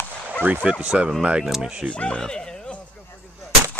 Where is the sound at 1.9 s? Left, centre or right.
Left.